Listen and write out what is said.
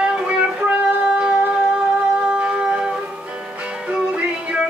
We're proud to be your